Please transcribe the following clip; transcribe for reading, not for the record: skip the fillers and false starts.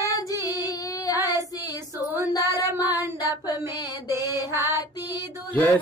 जी, ऐसी सुंदर मंडप में देहाती दुल्हा। जय।